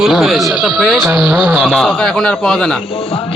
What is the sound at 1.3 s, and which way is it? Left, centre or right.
Speech, centre.